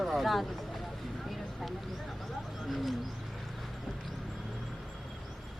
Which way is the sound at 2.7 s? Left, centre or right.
Centre.